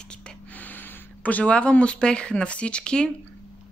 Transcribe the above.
Пожелавам успех на всички!